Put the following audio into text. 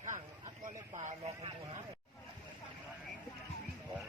ข้างอัดมาในป่าหลอกของผู้หา ของ